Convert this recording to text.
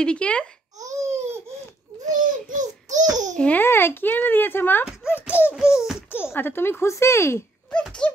দিদিকে হ্যাঁ, কি এনে দিয়েছে মা? আচ্ছা, তুমি খুশি?